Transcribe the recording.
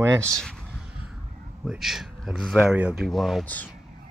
US, which had very ugly welds.